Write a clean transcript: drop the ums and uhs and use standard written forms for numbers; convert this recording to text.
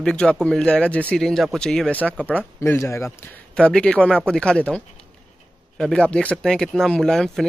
Fabric जो आपको मिल जाएगा, जैसी रेंज आपको चाहिए वैसा कपड़ा मिल जाएगा। फैब्रिक एक बार मैं आपको दिखा देता हूँ। फैब्रिक आप देख सकते हैं कितना मुलायम फिनिश।